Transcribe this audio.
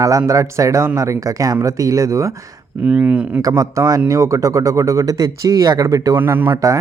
అందరూ అటు సైడే ఉన్నారు, ఇంకా కెమెరా తీయలేదు. ఇంకా మొత్తం అన్నీ ఒకటొకటి ఒకటొకటి తెచ్చి అక్కడ పెట్టేవాడిని అనమాట.